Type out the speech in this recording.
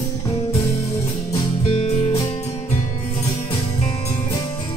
(no speech)